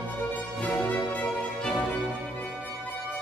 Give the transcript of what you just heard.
(no speech)